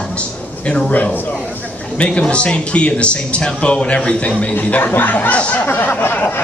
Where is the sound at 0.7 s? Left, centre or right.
Left.